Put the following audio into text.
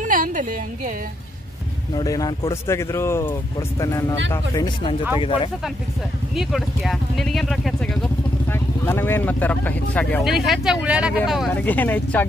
ಅಂದಲೆ ಹಂಗೆ ನೋಡಿ, ನಾನು ಕೊಡಿಸ್ದಾಗಿದ್ರು ಕೊಡಿಸ್ತಾನೆ ಅನ್ನೋಂಥ ಫ್ರೆಂಡ್ಸ್ ನನ್ನ ಜೊತೆಗಿದ್ದಾರೆ. ನೀ ಕೊಡಿಸ್ತೀಯಾ? ನಿನಗೇನ್ ರೊಕ್ಕ ಹೆಚ್ಚಾಗ್ಯಾವ? ನನಗೇನ್ ಮತ್ತೆ ರೊಕ್ಕ ಹೆಚ್ಚಾಗ್ಯಾವ? ಹೆಚ್ಚಾಗಿ. ನನಗೇನು ಹೆಚ್ಚಾಗಿ.